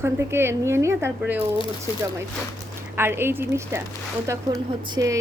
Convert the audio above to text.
ওখান থেকে নিয়ে নিয়ে তারপরে ও হচ্ছে জমাইতো। আর এই জিনিসটা ও তখন হচ্ছে।